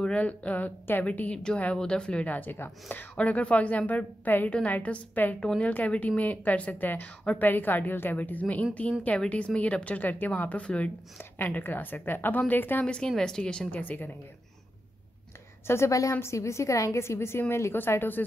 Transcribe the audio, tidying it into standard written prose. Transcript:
Pleural cavity जो है वो उधर फ्लूइड आ जाएगा। और अगर for example peritonitis peritoneal cavity में कर सकता है और पेरिकार्डियल कैविटीज़ में, इन तीन कैविटीज़ में ये रप्चर करके वहाँ पे फ्लूइड एंटर करा सकता है। अब हम देखते हैं हम इसकी इन्वेस्टिगेशन कैसे करेंगे। सबसे पहले हम सीबीसी कराएंगे। सीबीसी में लिकोसाइटोसिस।